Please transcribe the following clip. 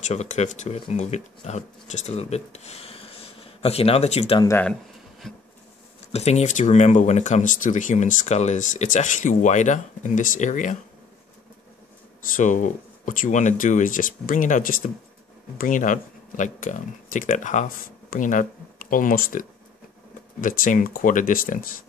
Of a curve to it, move it out just a little bit. Okay, now that you've done that, the thing you have to remember when it comes to the human skull is it's actually wider in this area. So what you want to do is just bring it out, just to bring it out, like take that half, bring it out almost that same quarter distance.